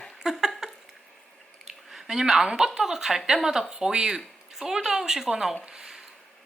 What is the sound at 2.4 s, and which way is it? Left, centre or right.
Speech, centre.